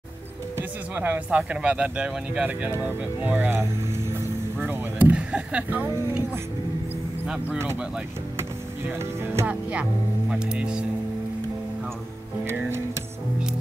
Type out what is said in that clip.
This is what I was talking about that day when you got to get a little bit more brutal with it. Oh. Not brutal, but like, you got Yeah. My pace and how care.